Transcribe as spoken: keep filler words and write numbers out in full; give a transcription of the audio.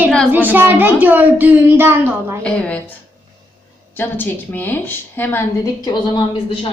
Biraz Dışarıda bonibonlu. gördüğümden dolayı. Evet. Canı çekmiş. Hemen dedik ki o zaman biz dışarı.